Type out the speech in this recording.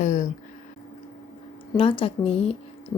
ลิง นอกจากนี้